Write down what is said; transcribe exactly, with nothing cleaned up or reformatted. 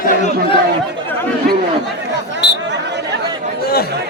সংখ্যা ষোলো।